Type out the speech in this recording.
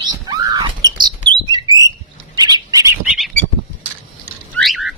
(no speech)